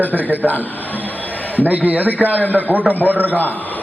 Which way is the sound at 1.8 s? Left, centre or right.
Right.